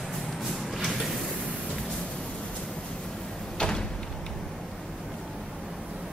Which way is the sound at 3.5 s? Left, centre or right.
Centre.